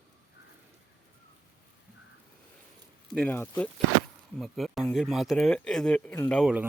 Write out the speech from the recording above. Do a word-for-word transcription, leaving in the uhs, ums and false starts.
ഇതിനകത്ത് നമുക്ക് എങ്കിൽ മാത്രമേ ഇത് ഉണ്ടാവുള്ളൂ.